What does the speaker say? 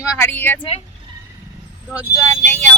হারিয়ে গেছে, ধৈর্য আর নেই।